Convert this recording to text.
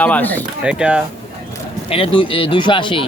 এটা এটা 280।